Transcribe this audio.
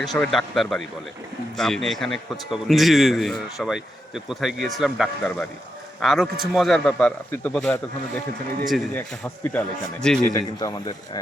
সবাই ডাক্তার বাড়ি বলে। তা আপনি এখানে খোঁজ খবর নিয়ে সবাই যে কোথায় গিয়েছিলাম, ডাক্তার বাড়ি। আরো কিছু মজার ব্যাপার, আপনি তো বোধহয় এতক্ষণে দেখেছেন, এই যে একটা হসপিটাল এখানে, এটা কিন্তু আমাদের।